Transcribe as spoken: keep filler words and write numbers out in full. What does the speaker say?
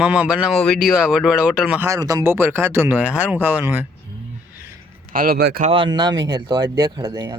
મામા બનાવો વિડીયો. આ વડવાડા હોટલમાં સારું, તમે બપોર ખાધું ન હોય, સારું ખાવાનું હે. હાલો ભાઈ, ખાવાનું નામી હે તો આજ દેખાડ દઈ.